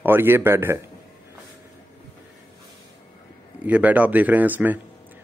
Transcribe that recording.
और ये बेड है, ये बेड आप देख रहे हैं इसमें।